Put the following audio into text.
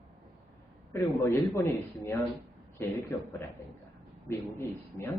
그리고 뭐 일본에 있으면 재일교포라든가 미국에 있으면